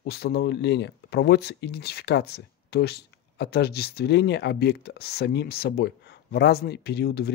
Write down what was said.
Установления проводится идентификация, то есть отождествление объекта с самим собой в разные периоды времени.